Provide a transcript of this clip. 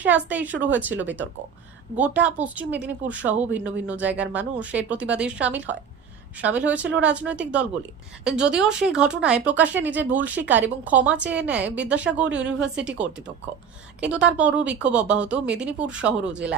আসতেই শুরু হয়েছিল বিতর্ক। গোটা পশ্চিম মেদিনীপুর সহ ভিন্ন ভিন্ন জায়গার মানুষ এর প্রতিবাদে সামিল হয়, সামিল হয়েছিল রাজনৈতিক দলগুলি। যদিও সেই ঘটনায় প্রকাশ্যে নিজের ভুল স্বীকার এবং ক্ষমা চেয়ে নেয় বিদ্যাসাগর ইউনিভার্সিটি কর্তৃপক্ষ, কিন্তু তারপরও বিক্ষোভ অব্যাহত মেদিনীপুর শহর ও জেলা।